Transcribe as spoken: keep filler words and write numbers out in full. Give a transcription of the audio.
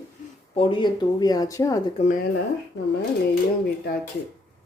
பொடியை தூவியாச்சு. அதுக்கு மேலே நம்ம நெய்யும் விட்டாச்சு.